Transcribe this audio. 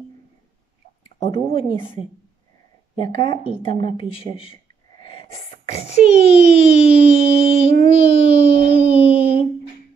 Odůvodni si. Jaká I tam napíšeš? Skříní.